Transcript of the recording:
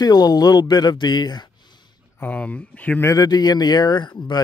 Feel a little bit of the humidity in the air, but